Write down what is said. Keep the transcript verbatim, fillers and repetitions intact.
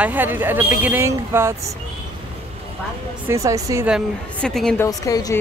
I had it at the beginning, but since I see them sitting in those cages,